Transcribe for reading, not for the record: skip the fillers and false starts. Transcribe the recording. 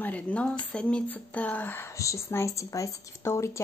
Номер 1, седмицата 16-22. Тя